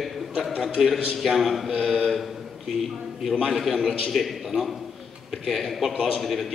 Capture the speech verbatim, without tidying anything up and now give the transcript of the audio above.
Tant'è vero che si chiama, eh, qui in Romagna chiamiamo la civetta, no? Perché è qualcosa che deve